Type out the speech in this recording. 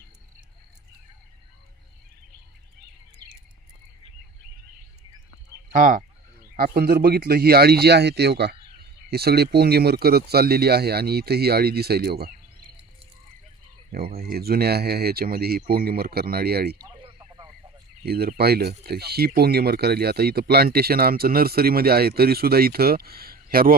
हा, आपण जर बघितलं, ही आळी जी आहे ते हो का, हे सगळे पोंगेमर करत चाललेली आहे आणि इथं ही आळी दिसायली हो का. हे बघा, हे जुने आहे, ह्याच्यामध्ये ही पोंगेमर करणारी आळी. हे जर पाहिलं तर ही पोंगेमर करायली. आता इथं प्लांटेशन आमचं नर्सरीमध्ये आहे, तरी सुद्धा इथं ह्या.